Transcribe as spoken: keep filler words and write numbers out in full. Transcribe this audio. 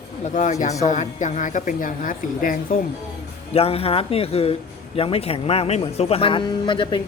แล้วก็ยาง สีส้ม hard ยาง hard ก็เป็นยาง hard สีแดงส้ม ยาง hard นี่คือยังไม่แข็งมากไม่เหมือน super มัน hard มันจะเป็น